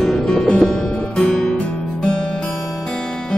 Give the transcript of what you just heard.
(no speech)